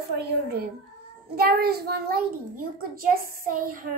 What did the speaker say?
For your dream. There is one lady, you could just say her.